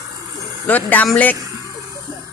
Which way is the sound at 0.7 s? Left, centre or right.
Left.